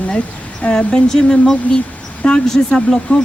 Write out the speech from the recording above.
Będziemy mogli także zablokować.